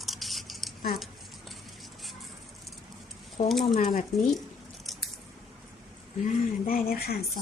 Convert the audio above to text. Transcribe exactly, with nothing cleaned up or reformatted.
ปัก โค้งลงมาแบบนี้ อ่าได้แล้วค่ะ